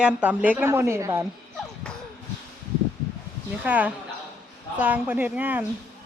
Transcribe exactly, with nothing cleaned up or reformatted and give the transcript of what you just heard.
นตำเล็กน้ำโมนี่บาน นี่ค่ะ สร้างเพิ่นเฮ็ดงาน